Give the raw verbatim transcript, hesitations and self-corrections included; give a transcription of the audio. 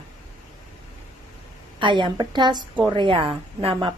Ayam pedas Korea. Nama.